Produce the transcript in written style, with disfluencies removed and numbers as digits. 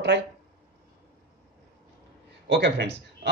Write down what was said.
Try. Okay friends.